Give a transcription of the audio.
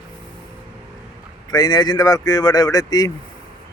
ഡ്രെയിനേജിന്റെ work ഇവിടെ എവിടെ എത്തി?